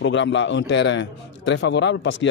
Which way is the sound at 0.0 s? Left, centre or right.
Left.